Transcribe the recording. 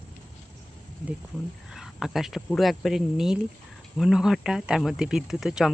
দেখুন আকাশটা পুরো একবারে নীল ঘনঘটা, তার মধ্যে বিদ্যুৎও।